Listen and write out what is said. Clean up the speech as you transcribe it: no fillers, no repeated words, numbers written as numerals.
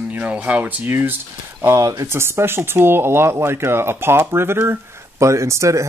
You know how it's used. It's a special tool, a lot like a pop riveter, but instead it